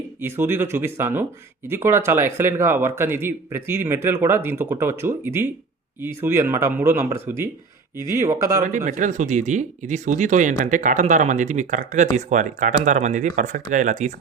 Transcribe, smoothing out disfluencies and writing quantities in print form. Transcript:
ఈ సూదితో చూపిస్తాను. ఇది కూడా చాలా ఎక్సలెంట్గా వర్క్ అనేది ప్రతిదీ మెటీరియల్ కూడా దీంతో కుట్టవచ్చు. ఇది ఈ సూది అనమాట, మూడో నంబర్ సూది. ఇది ఒక్క దారం మెటీరియల్ సూది. ఇది సూదితో ఏంటంటే కాటన్ దారం అనేది మీకు కరెక్ట్గా తీసుకోవాలి. కాటన్ దారం అనేది పర్ఫెక్ట్గా ఇలా.